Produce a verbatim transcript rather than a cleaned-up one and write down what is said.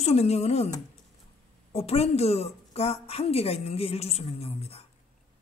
주소 명령어는 operand가 한 개가 있는 게 일 주소 명령어입니다.